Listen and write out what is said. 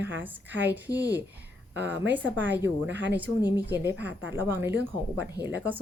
นะคะใครที่ ไม่สบายอยู่นะคะ ในช่วงนี้มีเกณฑ์ได้ผ่าตัดระวังในเรื่องของอุบัติเหตุและก็